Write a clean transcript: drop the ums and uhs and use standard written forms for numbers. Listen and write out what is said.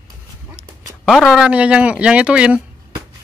Oh, Rorania yang ituin.